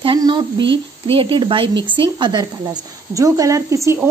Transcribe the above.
Can not be created by mixing other colours. जो colour किसी और